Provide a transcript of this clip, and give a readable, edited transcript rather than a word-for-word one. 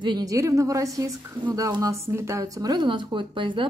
2 недели в Новороссийск. Ну да, у нас не летают самолеты, у нас ходят поезда.